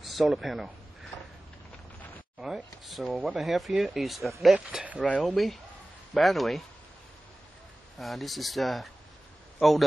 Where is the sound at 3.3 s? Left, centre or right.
Centre.